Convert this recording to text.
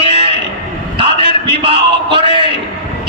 তাদের বিবাহ করে।